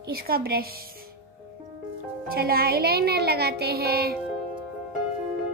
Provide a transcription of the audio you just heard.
इसका ब्रश। चलो आईलाइनर लगाते हैं।